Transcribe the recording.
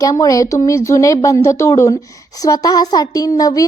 त्यामुळे तुम्ही जुने बंध तोडून स्वतःसाठी नवीन.